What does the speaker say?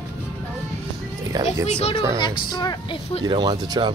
They gotta get some If we go to a next door, if we You don't want the